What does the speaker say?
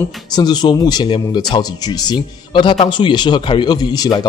甚至说目前联盟的超级巨星。而他当初也是和 Kyrie Irving 一起来到。